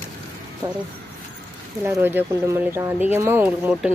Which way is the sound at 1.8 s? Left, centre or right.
Centre.